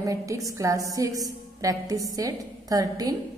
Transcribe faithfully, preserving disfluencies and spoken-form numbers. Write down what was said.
Mathematics class six practice set thirteen.